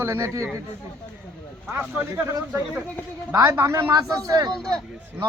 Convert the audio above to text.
ভাই বামে মাছ আছে।